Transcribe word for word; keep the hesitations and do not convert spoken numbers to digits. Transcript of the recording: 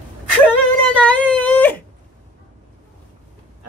くれない。